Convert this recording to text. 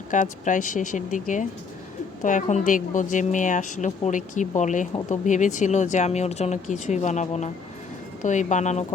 কাজ প্রায় শেষের দিকে। তো এখন দেখব যে মেয়ে আসলে পড়ে কি বলে। ও তো ভেবেছিল যে আমি ওর জন্য কিছুই বানাবো না, তো এই বানানো।